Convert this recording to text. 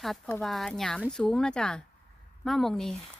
ชัดเพราะว่าหญ้ามันสูงเนาะจ้ะ มาหม่องนี้